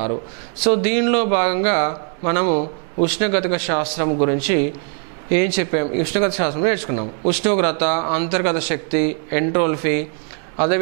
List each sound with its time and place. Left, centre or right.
0.7 s speech: centre